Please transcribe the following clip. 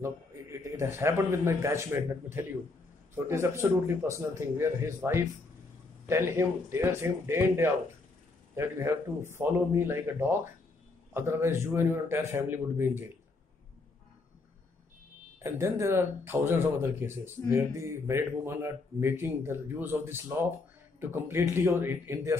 Now, it has happened with my batchmate, let me tell you. So it is absolutely personal thing where his wife tell him, dares him day in, day out that you have to follow me like a dog, otherwise you and your entire family would be in jail. And then there are thousands of other cases where the married women are making the use of this law to completely in their